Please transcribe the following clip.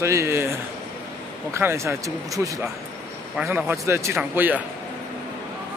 所以我看了一下，就不出去了。晚上的话就在机场过夜。